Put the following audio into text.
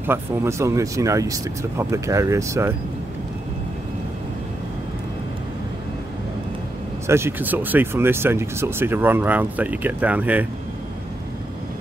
Platform, as long as you know you stick to the public areas. So as you can sort of see from this end, you can sort of see the run round that you get down here.